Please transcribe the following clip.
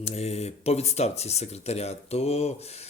По відставці секретаря, то